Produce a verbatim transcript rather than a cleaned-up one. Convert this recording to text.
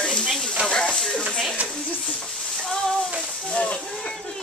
Menu. Okay. Oh, it's so pretty.